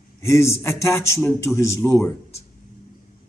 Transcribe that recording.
His attachment to his Lord.